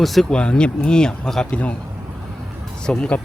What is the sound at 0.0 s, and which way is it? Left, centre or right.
Speech, centre.